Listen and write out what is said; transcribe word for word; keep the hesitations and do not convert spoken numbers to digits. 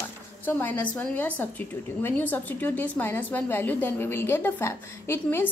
So minus one we are substituting. When you substitute this minus one value, then we will get the F A B. It means